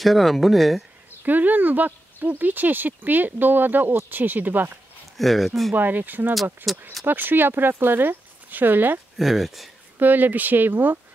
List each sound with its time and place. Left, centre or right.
0.0 s speech: centre
1.2 s speech: right
5.1 s speech: centre
5.8 s speech: right
6.7 s speech: centre
7.1 s speech: right
9.2 s speech: centre
9.9 s speech: right